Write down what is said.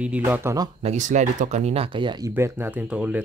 Lotto, no? Nag-slide ito kanina, kaya i-bet natin to ulit.